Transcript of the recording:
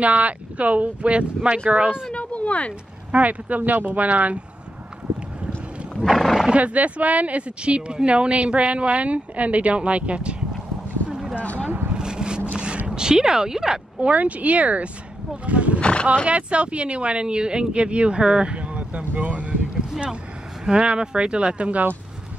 Not go with my girls. Put on the Noble one. All right, put the Noble one on. Because this one is a cheap no-name brand one, and they don't like it. I'll do that one. Chino, you got orange ears. Hold on. I'll get Sophie a new one and give you her. You're gonna let them go and then you can. No. I'm afraid to let them go.